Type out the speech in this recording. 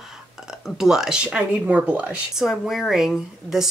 Blush. I need more blush. So I'm wearing this